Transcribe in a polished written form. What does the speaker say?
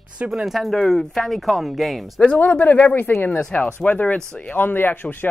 Super Nintendo, Famicom games. There's a little bit of everything in this house, whether it's on the actual shelf.